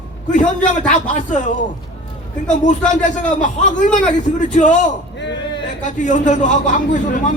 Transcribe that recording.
그 현장을 다 봤어요. 그러니까 모스탄 대사가 막 화가 얼마나 나겠어, 그렇죠? 예, 같이 연설도 하고 한국에서도.